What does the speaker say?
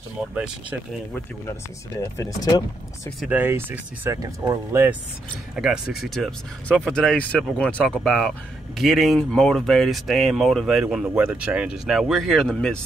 The Motivation checking in with you with another 60-day fitness tip. 60 days, 60 seconds or less. I got 60 tips. So for today's tip, we're going to talk about getting motivated, staying motivated when the weather changes. Now, we're here in the midst